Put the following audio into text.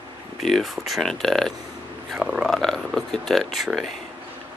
Beautiful Trinidad, Colorado. Look at that tree.